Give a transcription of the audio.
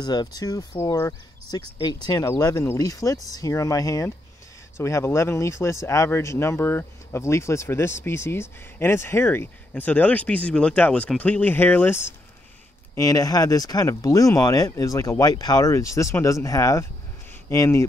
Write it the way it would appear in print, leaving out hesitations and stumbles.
Of 2, 4, 6, 8, 10, 11 leaflets here on my hand. So we have 11 leaflets, average number of leaflets for this species, and it's hairy. And so the other species we looked at was completely hairless, and it had this kind of bloom on it. It was like a white powder, which this one doesn't have. And the